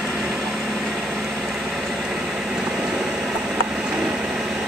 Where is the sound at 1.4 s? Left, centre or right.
Centre.